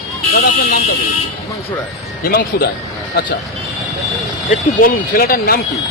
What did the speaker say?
দাদা, আপনার নামটা বলুন। হিমাংশু রায়। হিমাংশু রায়। আচ্ছা, একটু বলুন ছেলেটার নাম কি?